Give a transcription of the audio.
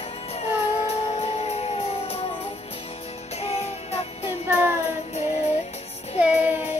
Ain't nothing but a mistake.